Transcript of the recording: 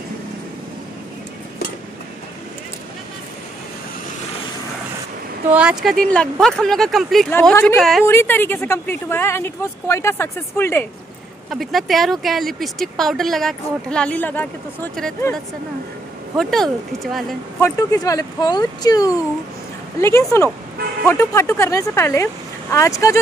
तो आज का दिन लगभग हम लोग का कंप्लीट हो चुका है, पूरी तरीके से कंप्लीट हुआ है and it was quite a successful day. अब इतना तैयार हो गया है, लिपस्टिक पाउडर लगा के, होठलाली लगा के, तो सोच रहे थोड़ा सा ना फोटो खिंचवा ले। फोटो खिंचवा ले, फोटो। लेकिन सुनो, फोटो फाटो करने से पहले आज का जो